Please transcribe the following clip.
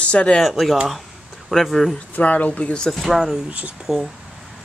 Set it at like a whatever throttle, because the throttle you just pull.